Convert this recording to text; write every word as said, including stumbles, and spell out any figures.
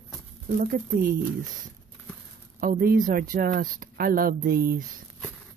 Look at these. Oh, these are just, I love these.